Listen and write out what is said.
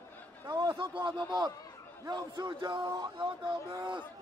Tawa sotwa nobot. Yam suja, ya tabis.